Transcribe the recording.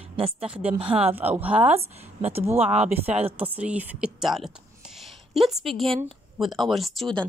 نستخدم have أو has متبوعة بفعل التصريف الثالث. Let's begin with our student.